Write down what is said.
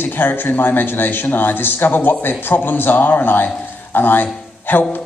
A character in my imagination, and I discover what their problems are, and I help.